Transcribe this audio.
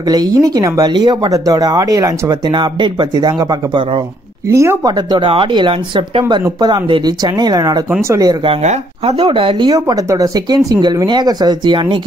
இன்னைக்கு நம்ம லியோ படத்தோட ஆடியோ லான்ச் பத்தின அப்டேட் பத்தி தாங்க பார்க்க போறோம். லியோ படத்தோட audio launch September 30ஆம் தேதி சென்னையில நடக்கும்னு சொல்லியிருக்காங்க. அதோட லியோ படத்தோட செகண்ட் சிங்கிள் விநாயகர் சதுர்த்தி அன்னைக்கு.